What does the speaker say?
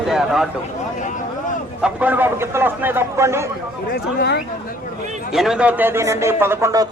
Rod తప్పుకోండి బాబు, గిత్తలు వస్తున్నాయి, తప్పుకోండి. 8వ తేదీ నుండి 11వ.